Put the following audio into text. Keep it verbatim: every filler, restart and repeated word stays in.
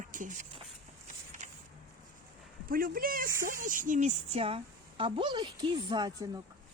Полюбляє сонячні місця або легкий затінок.